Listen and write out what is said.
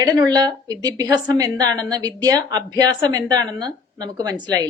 വേടനുള്ള വിദ്യാഭ്യാസം എന്താണെന്ന്, വിദ്യ അഭ്യാസം എന്താണെന്ന് നമുക്ക് മനസ്സിലായില്ല.